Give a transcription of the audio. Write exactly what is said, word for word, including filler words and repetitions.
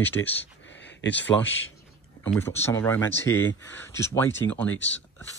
Its, its flush, and we've got Summer Romance here just waiting on its